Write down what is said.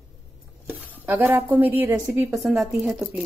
अगर आपको मेरी ये रेसिपी पसंद आती है तो प्लीज।